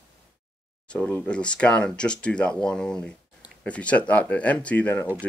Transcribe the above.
So it'll scan and just do that one only. If you set that to empty, then it'll do